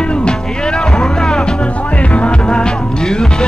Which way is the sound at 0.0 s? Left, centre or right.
Centre.